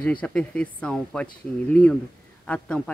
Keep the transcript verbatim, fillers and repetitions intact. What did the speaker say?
Gente, a perfeição, o potinho lindo. A tampa.